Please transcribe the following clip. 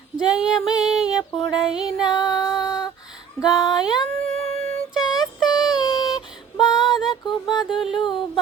జయమే ఎప్పుడైనా. గాయం చేస్తే బాధకు బదులు.